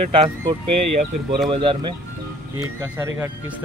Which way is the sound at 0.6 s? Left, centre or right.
Right.